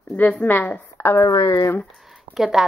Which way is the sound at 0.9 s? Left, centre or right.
Left.